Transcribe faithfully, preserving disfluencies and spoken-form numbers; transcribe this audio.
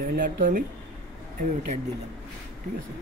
এই নাটটা আমি এভাবে টাইট দিলাম, ঠিক আছে।